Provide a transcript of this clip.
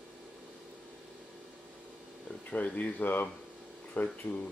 I'll try these. Try to